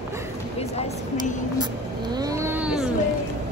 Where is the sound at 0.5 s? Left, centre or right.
Left.